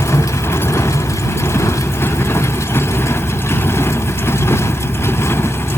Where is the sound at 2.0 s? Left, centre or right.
Left.